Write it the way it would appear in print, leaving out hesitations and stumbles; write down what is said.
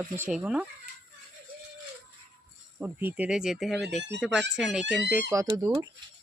আপনি সেইগুলো ওর ভিতরে যেতে হবে। দেখতেই তো পাচ্ছেন এখান থেকে কত দূর।